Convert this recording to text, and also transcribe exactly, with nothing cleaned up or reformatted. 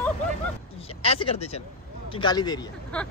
ऐसे कर दे चल कि गाली दे रही है।